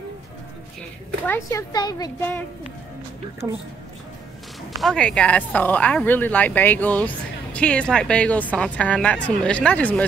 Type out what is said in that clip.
What's your favorite dance? Come on. Okay, guys, so I really like bagels. Kids like bagels sometimes, not too much, not as much.